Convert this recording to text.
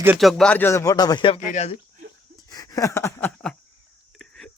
ચોક બહાર જશે, મોટા ભાઈ એમ કહી રહ્યા છે.